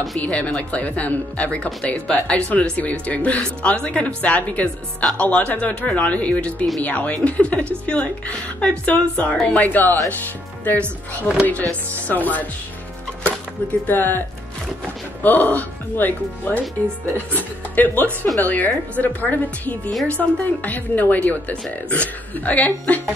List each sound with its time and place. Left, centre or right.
0.2 s speech: centre
13.8 s speech: left
15.2 s speech: centre